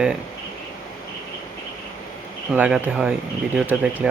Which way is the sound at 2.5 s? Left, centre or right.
Centre.